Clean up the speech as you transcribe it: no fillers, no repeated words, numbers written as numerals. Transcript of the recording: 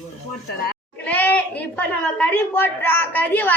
போட்டடா. மக்களே, இப்போ நம்ம கறி போட்டுறோம். கறி.